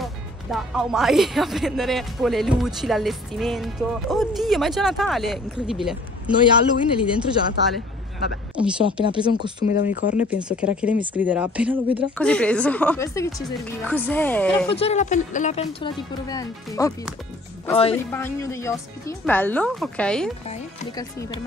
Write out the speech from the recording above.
Da Aumai a prendere tipo le luci, l'allestimento. Oddio, ma è già Natale! Incredibile. Noi Halloween e lì dentro è già Natale. Vabbè. Mi sono appena preso un costume da unicorno e penso che Rachele mi sgriderà appena lo vedrà. Cosa hai preso? Questo che ci serviva. Cos'è? Per appoggiare la pentola tipo rovente, capito? Questo per il bagno degli ospiti. Bello, ok. Ok, dei calzini per me.